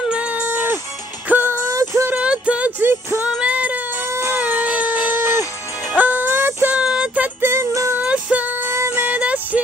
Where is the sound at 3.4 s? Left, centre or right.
Centre.